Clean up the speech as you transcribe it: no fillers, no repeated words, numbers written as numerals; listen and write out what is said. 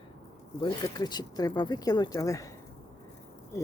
Донька кричить, треба викинути, але.